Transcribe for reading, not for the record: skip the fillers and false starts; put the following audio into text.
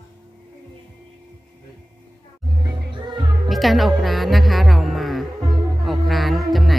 มีการออกร้านนะคะ เรามา ออกร้านจำหน่าย